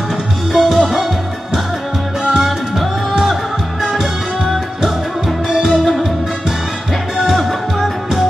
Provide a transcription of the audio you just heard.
못 살아서.